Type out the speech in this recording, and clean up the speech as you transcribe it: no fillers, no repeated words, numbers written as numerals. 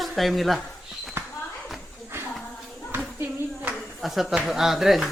Time nila. Asa ta, Dres.